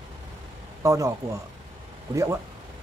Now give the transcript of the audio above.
To nhỏ của điệu á.